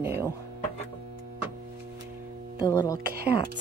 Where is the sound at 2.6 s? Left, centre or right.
Centre.